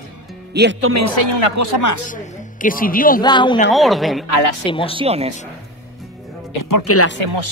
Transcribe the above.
Y esto me enseña una cosa más, que si Dios da una orden a las emociones, es porque las emociones